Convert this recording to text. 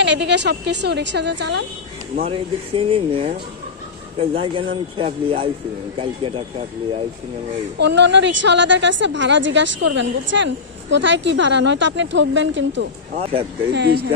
এদিকে সবকিছু রিক্সা যে চালান? আমার এদিক চিনি না, তাই জায়গা আমি খেপলি আইছিলাম, কালকে একটা খেপলি আইছিলাম। ওই অন্য অন্য রিক্সাওয়ালাদের কাছে ভাড়া জিজ্ঞাসা করবেন, বুঝছেন, কোথায় কি ভাড়া, নয়তো আপনি ঠকবেন কিন্তু। খেপ।